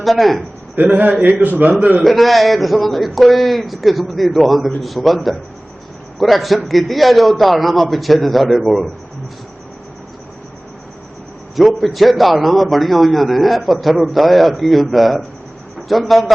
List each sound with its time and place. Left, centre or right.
0.0 s a man's voice: centre
0.8 s a man's voice: right
2.0 s a man's voice: centre
11.5 s a man's voice: centre